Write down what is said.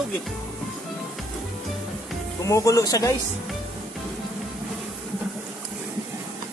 Kumukulo siya guys.